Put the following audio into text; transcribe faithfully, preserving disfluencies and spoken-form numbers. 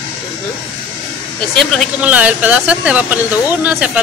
Uh-huh. Siempre así como la, el pedazo este va poniendo una, se